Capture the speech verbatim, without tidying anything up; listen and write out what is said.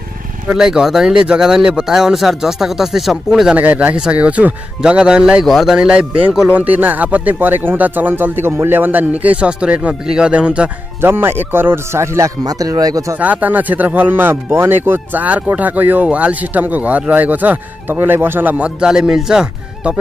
तपाईँलाई घरधनीले जग्गाधनीले बताए अनुसार जस्ताको तस्तै सम्पूर्ण जानकारी राखिसकेको छु। जग्गाधनीलाई घरधनीलाई ब्याङ्कको लोन तिर्न आपत्ति परेको हुँदा चलन चल्तीको मूल्यभन्दा निकै सस्तो रेटमा बिक्री गर्दै हुनुहुन्छ। जम्मा एक करोड साठी लाख मात्रै रहेको छ। सात आना क्षेत्रफलमा बनेको चार कोठाको यो वाल सिस्टमको घर रहेको छ। तपाईँलाई बस्नलाई मजाले मिल्छ। तपाईँ।